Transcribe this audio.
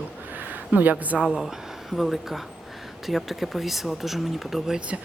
Ну, як зала велика. То я б таке повісила, дуже мені подобається.